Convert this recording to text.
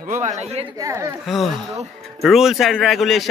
वो वाला ये तो क्या है? Rules and regulation.